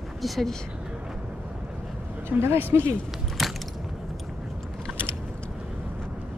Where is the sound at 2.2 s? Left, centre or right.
Right.